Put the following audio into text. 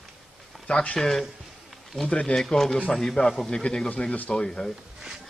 Ťažšie udrieť niekoho, kto sa hýbe, ako keď niekto stojí, hej.